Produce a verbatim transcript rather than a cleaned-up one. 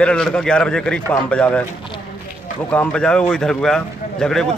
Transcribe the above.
मेरा लड़का ग्यारह बजे करीब काम पे जावे, वो काम पे जावे, वो इधर गया झगड़े को।